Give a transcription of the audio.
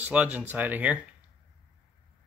Sludge inside of here.